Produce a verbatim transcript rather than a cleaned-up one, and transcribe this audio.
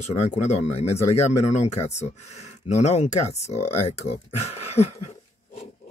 Sono anche una donna, in mezzo alle gambe non ho un cazzo. Non ho un cazzo, ecco.